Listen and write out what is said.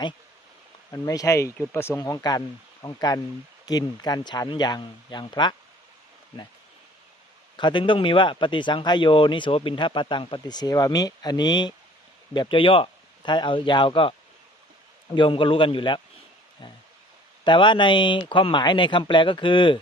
มันไม่ใช่จุดประสงค์ของการกินการฉันอย่างพระ นะ เขาถึงต้องมีว่าปฏิสังขโยนิโสปิณฑปาตังปฏิเสวามิ อันนี้ แบบย่อๆถ้าเอายาวก็ โยมก็รู้กันอยู่แล้ว แต่ว่าในความหมายในคำแปลก็คือ